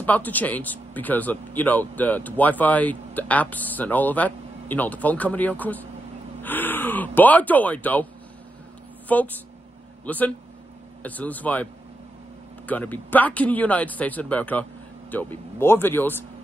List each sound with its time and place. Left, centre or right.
0.0 s speech: centre
9.1 s speech: centre